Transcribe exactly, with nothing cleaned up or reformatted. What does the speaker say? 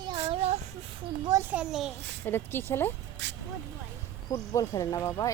Football খেলে। এটা কি খেলে? ফুটবল। ফুটবল খেলে না বাবা।